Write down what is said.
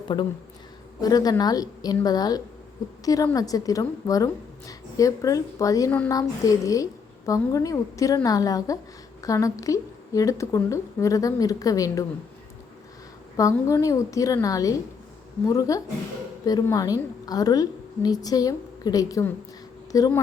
படும் விரத நாள் என்பதால் உத்திரம் நட்சத்திரம் வரும் ஏப்ரல் 11ஆம் தேதியை பங்குனி உத்திர நாளாக கணக்கில் எடுத்துக்கொண்டு விரதம் இருக்க வேண்டும். பங்குனி உத்திர நாளில் முருக பெருமானின் அருள் நிச்சயம் கிடைக்கும். திருமண.